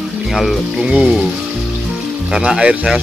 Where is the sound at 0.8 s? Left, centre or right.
Centre.